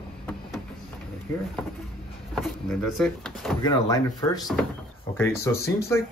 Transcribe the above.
Right here. And then that's it. We're gonna align it first. Okay, so it seems like